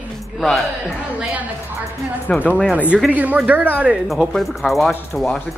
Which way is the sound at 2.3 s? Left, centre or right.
Centre.